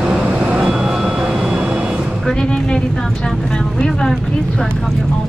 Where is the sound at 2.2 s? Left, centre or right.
Centre.